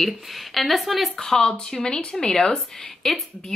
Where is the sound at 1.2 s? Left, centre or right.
Centre.